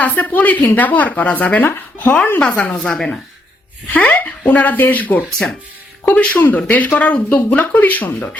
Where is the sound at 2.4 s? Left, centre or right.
Left.